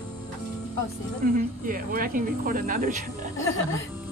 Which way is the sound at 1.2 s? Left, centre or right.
Right.